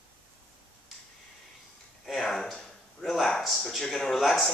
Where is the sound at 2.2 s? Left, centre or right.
Centre.